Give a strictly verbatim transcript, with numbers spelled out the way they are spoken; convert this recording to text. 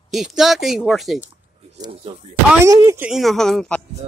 He's exactly worth it. I know you in a.